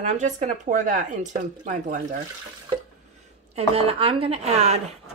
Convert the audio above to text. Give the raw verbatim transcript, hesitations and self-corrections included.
And I'm just gonna pour that into my blender. And then I'm gonna add